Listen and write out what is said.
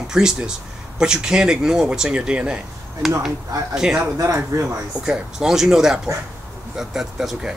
Priestess, but you can't ignore what's in your DNA. No, that I've realized. Okay, as long as you know that part, that's okay.